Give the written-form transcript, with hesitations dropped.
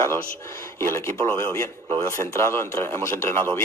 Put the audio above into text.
Y el equipo lo veo bien, lo veo centrado, hemos entrenado bien.